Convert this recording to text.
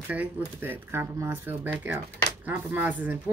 Okay, look at that. Compromise fell back out. Compromise is important.